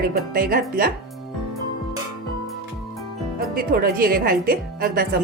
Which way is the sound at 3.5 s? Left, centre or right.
Right.